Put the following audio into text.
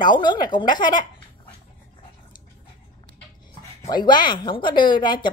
Đổ nước là cùng đất hết á. Quậy quá, không có đưa ra chụp.